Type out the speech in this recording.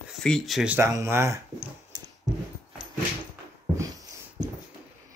Features down there.